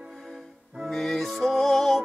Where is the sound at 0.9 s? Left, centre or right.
Centre.